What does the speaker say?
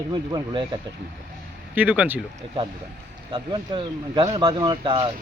সময় দোকান খোলা হয় 4টার সময়। কি দোকান ছিল? এই চার দোকান, চার দোকান তো গ্রামের বাজে মারা চা।